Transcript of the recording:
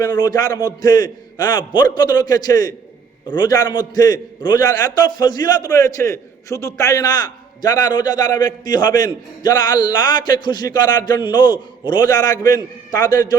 রোজার মধ্যে বরকত রেখেছে, রোজার মধ্যে রোজার এত ফজিলত রয়েছে। শুধু তাই না, যারা রোজাদার ব্যক্তি হবেন, যারা আল্লাহকে খুশি করার জন্য রোজা রাখবেন, তাদের জন্য।